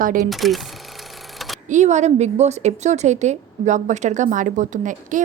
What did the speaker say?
Card entries. ఈ వారం big boss episodes అయితే బ్లాక్ బస్టర్గా మారిపోతున్నాయి.